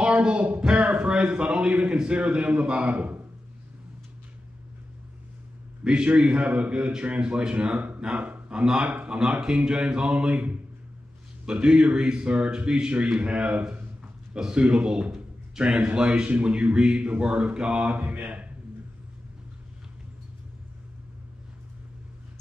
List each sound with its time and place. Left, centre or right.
0.0 s a sound: right
1.8 s a man's voice: centre
5.9 s a man's voice: centre
17.9 s a man's voice: right